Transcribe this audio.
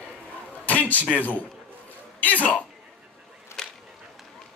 天地明道、いざ。